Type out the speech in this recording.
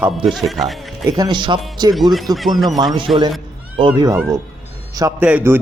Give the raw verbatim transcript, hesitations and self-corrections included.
শব্দ শেখা। এখানে সবচেয়ে গুরুত্বপূর্ণ মানুষ হলেন অভিভাবক। সপ্তাহে দুই।